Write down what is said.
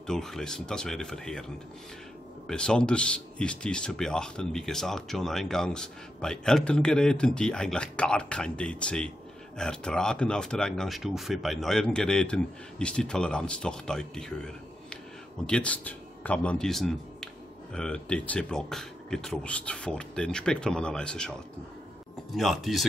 durchlässt. Und das wäre verheerend. Besonders ist dies zu beachten, wie gesagt schon eingangs, bei älteren Geräten, die eigentlich gar kein DC ertragen auf der Eingangsstufe. Bei neueren Geräten ist die Toleranz doch deutlich höher. Und jetzt kann man diesen DC-Block getrost vor den Spektrumanalyzer schalten. Ja, diese